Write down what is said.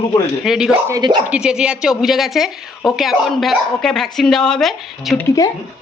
Ready করছে। এই যে ছুটকি চেঁচে যাচ্ছে, ও বুঝে গেছে ওকে এখন ওকে ভ্যাকসিন দেওয়া হবে ছুটকিকে।